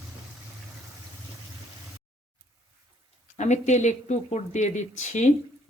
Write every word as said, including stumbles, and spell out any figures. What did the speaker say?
আমি তেল একটু উপর দিয়ে দিচ্ছি।